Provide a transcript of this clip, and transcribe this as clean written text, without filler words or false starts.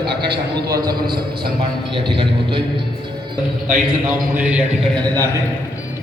आकाश अमृतवारचा पण सन्मान या ठिकाणी होतोय. ताईचं नाव पुढे या ठिकाणी आलेलं आहे.